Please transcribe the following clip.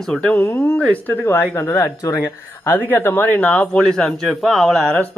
சொல்லிட்டு உங்க இஷ்டத்துக்கு வாய்க்கு வந்ததை அடிச்சு விட்றீங்க. அதுக்கேற்ற மாதிரி நான் போலீஸ் அனுப்பிச்சு வைப்பேன், அவளை அரெஸ்ட்.